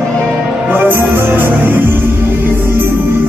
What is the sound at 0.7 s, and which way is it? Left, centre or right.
Music, right.